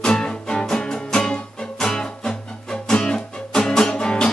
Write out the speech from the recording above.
(no speech)